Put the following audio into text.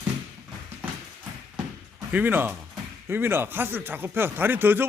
효민아, 효민아, 가슴 자꾸 펴. 다리 더 접어.